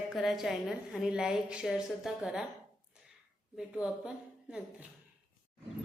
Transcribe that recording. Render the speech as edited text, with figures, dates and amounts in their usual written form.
करा चॅनल आणि लाईक शेअरसुद्धा करा. भेटू आपण नंतर.